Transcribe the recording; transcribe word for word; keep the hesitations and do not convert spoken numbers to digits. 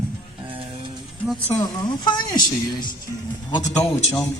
E, No co, no fajnie się jeździ. Od dołu ciągnie.